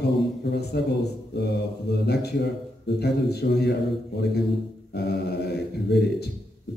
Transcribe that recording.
Professor Seiple for the lecture. The title is shown here. Everybody can read it.